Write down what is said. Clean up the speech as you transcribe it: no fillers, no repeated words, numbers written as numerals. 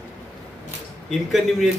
Inconvenience.